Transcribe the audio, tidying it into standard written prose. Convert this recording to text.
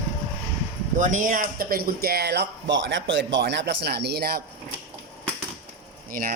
ตัวนี้นะครับจะเป็นกุญแจล็อกเบาะนะ เปิดเบาะนะครับลักษณะนี้นะครับ นี่นะ